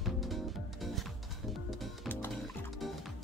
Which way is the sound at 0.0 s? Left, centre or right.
Centre.